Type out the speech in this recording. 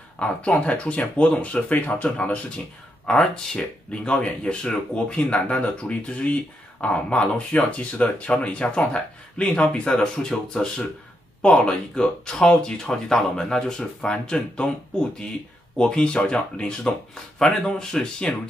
啊，状态出现波动是非常正常的事情。而且林高远也是国乒男单的主力之一啊，马龙需要及时的调整一下状态。另一场比赛的输球则是爆了一个超级超级大冷门，那就是樊振东不敌国乒小将林诗栋。樊振东是现如